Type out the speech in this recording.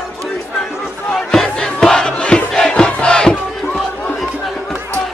This is what a police state looks like!